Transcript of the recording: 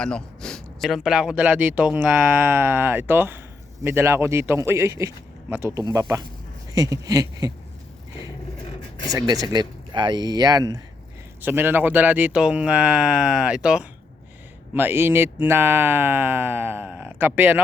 Ano. Meron pala akong dala ditong ito. May dala ako ditong, uy, uy, uy, matutumba pa. Saglit, saglit. Ayan. So meron ako dala ditong ito. Mainit na kape, ano.